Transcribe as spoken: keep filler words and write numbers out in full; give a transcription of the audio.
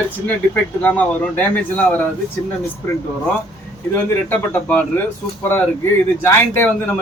சின்ன டிஃபெக்ட் தாம்மா வரும், டேமேஜ் எல்லாம் வராது, சின்ன மிஸ்பிரிண்ட் வரும். இது வந்து ரெட்டப்பட்ட பார்டரு, சூப்பராக இருக்குது. இது ஜாயிண்ட்டே வந்து நம்ம.